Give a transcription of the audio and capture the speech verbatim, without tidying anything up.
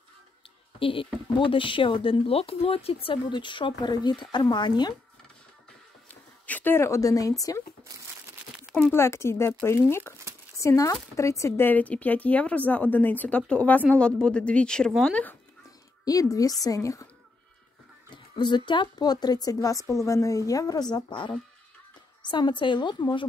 І буде ще один блок в лоті, це будуть шопери від Armani. чотири одиниці. В комплекті йде пильник. Ціна тридцять дев'ять і п'ять євро за одиницю. Тобто у вас на лот буде дві червоних і дві синіх. Взуття по тридцять два з половиною євро за пару. Саме цей лот може